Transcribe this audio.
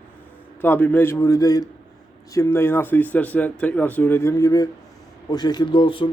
Tabi mecburi değil. Kim neyi nasıl isterse tekrar söylediğim gibi o şekilde olsun.